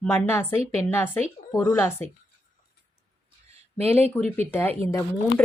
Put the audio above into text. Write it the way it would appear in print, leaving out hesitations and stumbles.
மண்ணாசை, பெண்ணாசை, பொருளாசை. மேலே குறிப்பிட்ட இந்த மூன்று.